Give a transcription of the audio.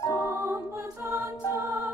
Tamba.